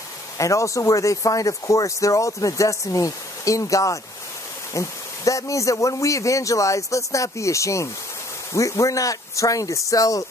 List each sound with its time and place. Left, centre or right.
0.4 s speech: left